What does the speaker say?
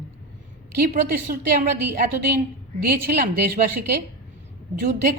কি প্রতিশ্রুতি আমরা এতদিন দিয়েছিলাম দেশবাসীকে? যুদ্ধে।